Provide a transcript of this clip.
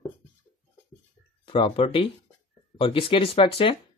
Property, और किसके respect से?